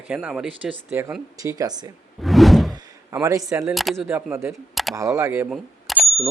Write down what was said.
দেখেন আমার স্টেজটি এখন ঠিক আছে। আমার এই চ্যানেলটি যদি আপনাদের ভালো লাগে এবং কোনো